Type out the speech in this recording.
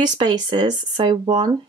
Spaces, so 1,